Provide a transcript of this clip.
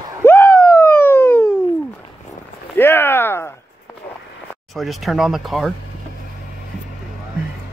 Woo! Yeah! So I just turned on the car.